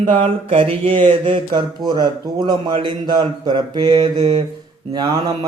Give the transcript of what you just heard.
கரியேது கற்பூர தூளம் அழிந்தால் பிறப்பேது ஞானம்.